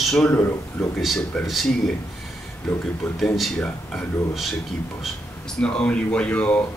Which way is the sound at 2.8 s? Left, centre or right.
Centre.